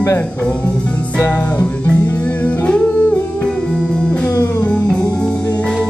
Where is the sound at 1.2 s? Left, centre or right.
Left.